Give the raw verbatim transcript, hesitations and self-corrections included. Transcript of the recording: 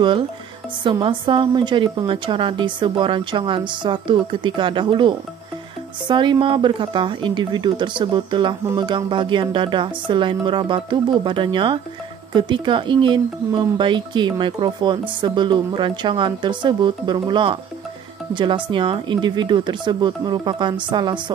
Semasa menjadi pengacara di sebuah rancangan suatu ketika dahulu. Sarima berkata individu tersebut telah memegang bahagian dada selain meraba tubuh badannya ketika ingin membaiki mikrofon sebelum rancangan tersebut bermula. Jelasnya, individu tersebut merupakan salah seorang.